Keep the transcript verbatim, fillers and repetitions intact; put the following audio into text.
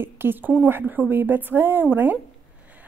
كيتكون واحد الحبيبات صغيورين.